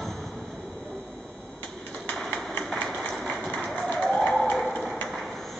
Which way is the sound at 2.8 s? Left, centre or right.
Centre.